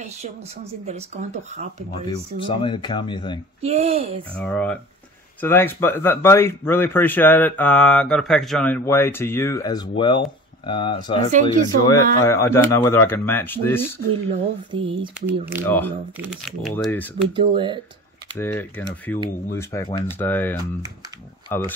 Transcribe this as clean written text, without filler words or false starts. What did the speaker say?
Something that is going to happen very Might be soon. Something to come, you think? Yes. All right. So thanks, buddy. Really appreciate it. Got a package on its way to you as well. So hopefully you enjoy it. I don't know whether I can match this. We love these. We really love these. All these. We do it. They're going to fuel Loose Pack Wednesday and other